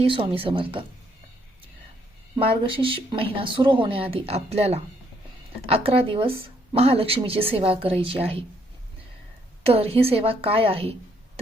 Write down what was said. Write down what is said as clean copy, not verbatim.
स्वामी समर्थ. मार्गशीर्ष महिना सुरू होण्याआधी आपल्याला 11 दिवस महालक्ष्मीची सेवा करायची आहे. तर ही सेवा काय आहे?